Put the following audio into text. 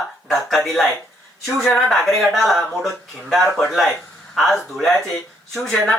धक्का दिलाय. शिवसेना ठाकरे गटाला मोठं खिंडार पडलाय. आज धुळ्याचे शिवसेना.